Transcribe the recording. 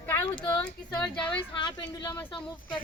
काय होतं की सर, ज्यावेळेस हा पेंडुलम असा मूव्ह.